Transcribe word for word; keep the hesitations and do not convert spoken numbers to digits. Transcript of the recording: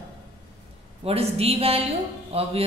What is D value? Obviously.